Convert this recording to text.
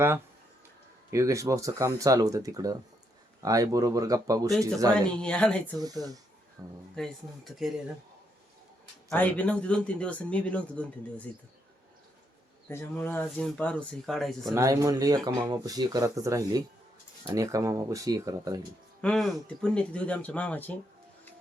योगेश भाऊचं काम चालू होतं तिकडं, आई बरोबर गप्पा गोष्टी झाल्या. प्यायचं पाणी हे आणायचं होतं, काहीच नव्हतं केलेलं. आई बी नव्हती 2-3 दिवस आणि मी बी नव्हतो 2-3 दिवस इथं. त्याच्यामुळं आज येऊन पारूस हे काढायचं. पण आई म्हणली एका मामापाशी एकरातच राहिली आणि एका मामापाशी एकरात राहिली. ते पुण्यतिथी होती आमच्या मामाची.